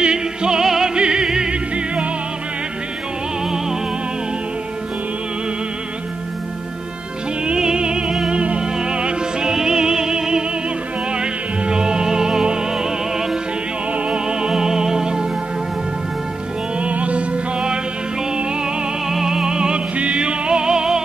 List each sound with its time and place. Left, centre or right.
0.0 s music: right
0.9 s music: right
3.4 s music: centre
7.5 s music: centre
13.9 s music: right
16.8 s music: right; by 21.0 s centre